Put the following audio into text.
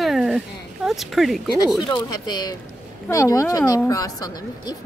Yeah, that's pretty good. Yeah, they should all have their meterage and their price on them. If